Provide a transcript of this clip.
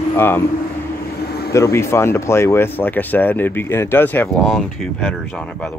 That'll be fun to play with. Like I said, and it does have long tube headers on it, by the